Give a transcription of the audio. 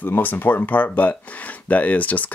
The most important part, but that is just